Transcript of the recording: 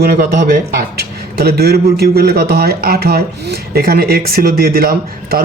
গুণে কত হবে? 8। তাহলে 2-এর উপর কিউব করলে কত হয়? 8 হয়। এখানে এক্স ছিল, দিয়ে দিলাম। তার।